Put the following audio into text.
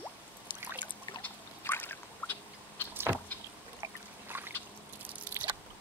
(no speech)